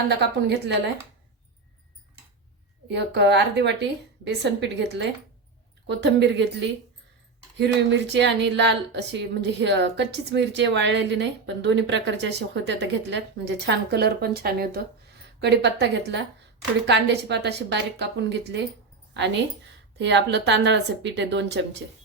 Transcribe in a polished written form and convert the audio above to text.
कांदा कापून घेतलेला आहे. एक अर्धी वाटी बेसन पीठ घेतलंय, कोथिंबीर घेतली, हिरवी मिरची आणि लाल अशी म्हणजे कच्चीच मिरची, वाळलेली नाही, पण दोन्ही प्रकारच्या अशा होत्या तर घेतल्यात, म्हणजे छान कलर पण छान येतो. कढीपत्ता घेतला, थोडी कांद्याची पात अशी बारीक कापून घेतली आणि हे आपलं तांदळाचं पीठ आहे 2 चमचे.